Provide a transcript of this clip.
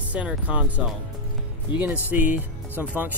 Center console, you're going to see some functions.